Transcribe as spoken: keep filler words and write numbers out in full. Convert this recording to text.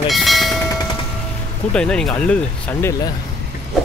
கூட்டம் என்ன நீங்கள் அள்ளுது, சண்டே இல்லை.